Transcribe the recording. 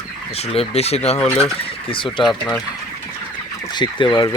আসলে বেশি না হলেও কিছুটা আপনার শিখতে পারবে।